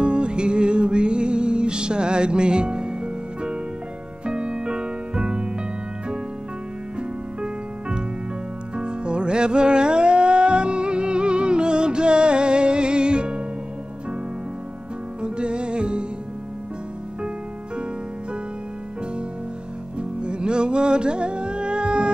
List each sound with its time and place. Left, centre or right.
0.0 s music: right
7.0 s music: right
15.2 s music: right
20.0 s music: right